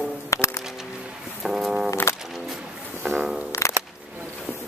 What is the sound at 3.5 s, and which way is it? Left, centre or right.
Music, left.